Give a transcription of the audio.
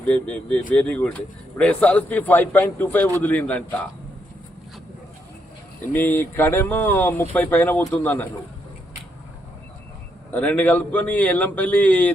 Very good. ఇప్పుడు SRSP 5.25 వదిలిందంట. మీ కడేమో 30 పైన పోతుంది అన్నారు. రెండు కలుపుకొని ఎల్లంపల్లి.